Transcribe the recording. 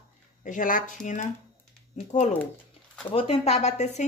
A gelatina incolor. Eu vou tentar bater sem